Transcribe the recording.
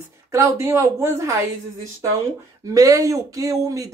Claudinho, algumas raízes estão meio que